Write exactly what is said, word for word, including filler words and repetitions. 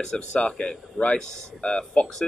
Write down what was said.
Of sake, rice uh, foxes.